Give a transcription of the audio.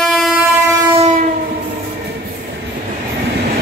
(no speech)